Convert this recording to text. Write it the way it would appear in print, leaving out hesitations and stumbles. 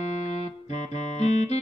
(no speech)